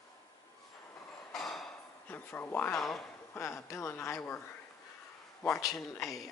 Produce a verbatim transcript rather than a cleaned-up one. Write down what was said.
And for a while, uh, Bill and I were watching a